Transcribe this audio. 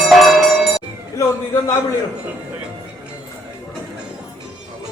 ಇಲ್ಲ, ಒಂದು ಇದೊಂದು ಆಗ್ಬಿಡಿ.